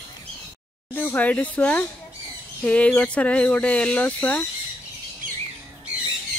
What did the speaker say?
White ଶୁଆ, ଏଇ ଗଛରେ ଗୋଟେ ୟେଲୋ ଶୁଆ।